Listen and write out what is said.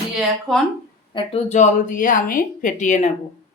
দিয়ে এখন একটু জল দিয়ে আমি ফেটিয়ে নেব।